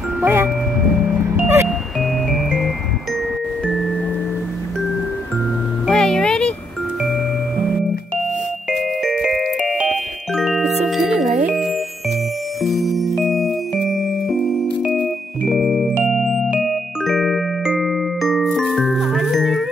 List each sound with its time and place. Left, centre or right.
0.2 s speech: right
1.3 s music: right
5.9 s music: centre
8.7 s music: centre
16.5 s glockenspiel: centre
18.9 s music: centre